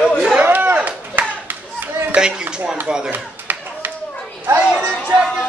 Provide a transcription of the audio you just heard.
Yeah. Thank you, Twan Father. Hey, you didn't check.